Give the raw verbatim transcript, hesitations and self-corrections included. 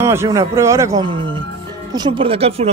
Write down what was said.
Vamos a hacer una prueba ahora con... Puse un portacápsula.